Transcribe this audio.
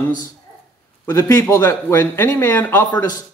Were the people that when any man offered